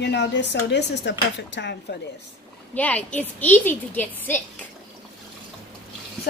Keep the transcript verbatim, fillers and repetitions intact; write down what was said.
You know this, so this is the perfect time for this. Yeah, it's easy to get sick.